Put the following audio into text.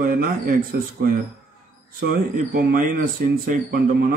X square. So இப்போ minus inside பண்ணுறோம்னா.